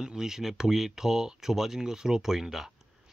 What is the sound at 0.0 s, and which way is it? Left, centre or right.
Speech, right.